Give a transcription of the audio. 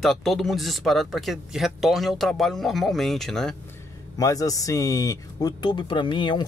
Tá todo mundo desesperado para que retorne ao trabalho normalmente, né? Mas assim, o YouTube para mim é um